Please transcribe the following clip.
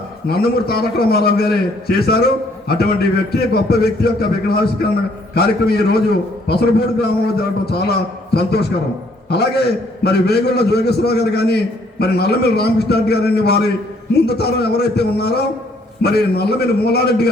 నందమూరి తారక రామారావు గారే చేశారు. అటువంటి వ్యక్తి, గొప్ప వ్యక్తి యొక్క విగ్రహావిష్కరణ కార్యక్రమం ఈ రోజు పసలపూడి గ్రామంలో జరగడం చాలా సంతోషకరం. అలాగే మరి వేగుళ్ళ జోగేశ్వరరావు గారు కానీ, మరి నల్లమిల్లి రామకృష్ణారెడ్డి గారిని వారి ముందు తరం ఎవరైతే ఉన్నారో మరి నల్లమిల్లి మూలారెడ్డి.